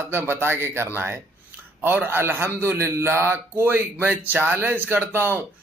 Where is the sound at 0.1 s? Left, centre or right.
Right.